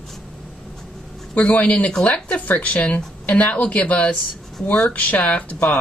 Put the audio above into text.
We're going to neglect the friction, and that will give us workshaft